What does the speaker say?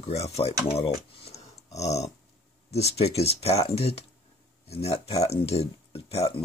Graphite model. This pick is patented, and that patent